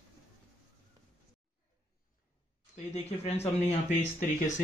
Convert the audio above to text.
तो ये देखिए फ्रेंड्स, हमने यहाँ पे इस तरीके से।